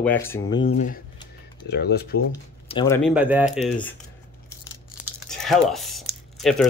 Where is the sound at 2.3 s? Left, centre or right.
Centre.